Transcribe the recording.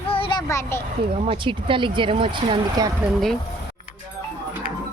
ఇగో మా చిట్టి తల్లికి జ్వరం వచ్చింది, అందుకే అట్లుంది.